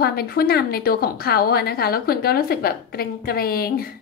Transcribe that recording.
ความเป็นผู้นำในตัวของเขาอะนะคะ แล้วคุณก็รู้สึกแบบเกรงๆ